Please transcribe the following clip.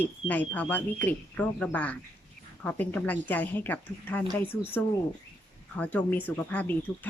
ในภาวะวิกฤตโรคระบาด ขอเป็นกำลังใจให้กับทุกท่านได้สู้ๆ ขอจงมีสุขภาพดีทุกท่าน